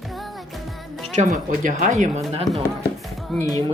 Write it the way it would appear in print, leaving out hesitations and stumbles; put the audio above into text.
Що ми одягаємо на ноги? Ні, ми